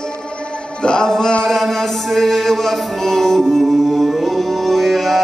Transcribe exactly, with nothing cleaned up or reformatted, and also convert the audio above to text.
Da vara nasceu a flor.